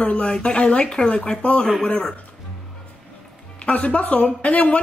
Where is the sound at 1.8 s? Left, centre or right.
Centre.